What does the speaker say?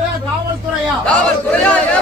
காவல்துறையா? காவல்துறையா?